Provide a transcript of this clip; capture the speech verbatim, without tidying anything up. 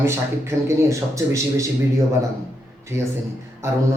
আমি শাকিব খানকে নিয়ে সবচেয়ে বেশি বেশি ভিডিও বানাবো, ঠিক আছে নি? আর অন্য।